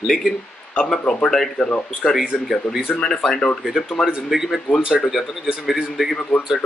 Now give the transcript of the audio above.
लेकिन अब मैं प्रॉपर डाइट कर रहा हूँ, उसका रीज़न क्या है? तो रीज़न मैंने फाइंड आउट किया। जब तुम्हारी ज़िंदगी में गोल सेट हो जाता है ना, जैसे मेरी ज़िंदगी में गोल सेट।